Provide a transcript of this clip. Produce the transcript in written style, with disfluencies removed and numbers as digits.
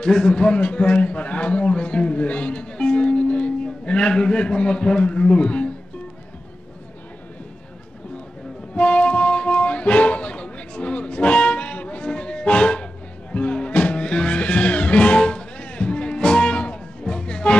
This is a funny thing, but I want to do this. And after this, I'm going to turn it loose. Like a week's notice.